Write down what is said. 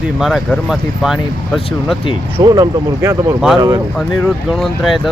મારા ઘરમાંથી પાણી ખસ્યું નથી. શું નામ તમારું? ક્યાં તમારું ઘર મારું આવેલું? અનિરુદ્ધ ગુણવંતરાય.